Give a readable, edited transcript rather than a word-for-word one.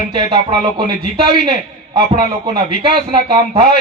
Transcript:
પંચાયત આપણા લોકોને જીતાવીને આપણા લોકોના વિકાસના કામ થાય.